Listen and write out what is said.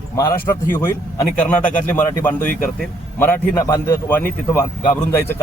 महाराष्ट्रात ही होईल आणि कर्नाटकातले मराठी बांधवही करतील. मराठी बांधवांनी तिथं घाबरून जायचं.